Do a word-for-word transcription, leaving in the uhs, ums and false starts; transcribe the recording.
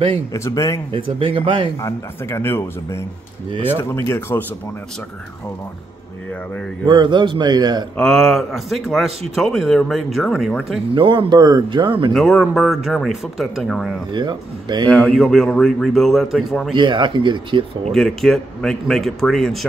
Bing. It's a Bing? It's a Bing a bang. I, I think I knew it was a Bing. Yeah. Let's, let me get a close-up on that sucker. Hold on. Yeah, there you go. Where are those made at? Uh, I think last you told me they were made in Germany, weren't they? Nuremberg, Germany. Nuremberg, Germany. Flip that thing around. Yep. Bing. Now, you gonna be able to re rebuild that thing for me? Yeah, I can get a kit for it. You get a kit, make make it pretty and shiny.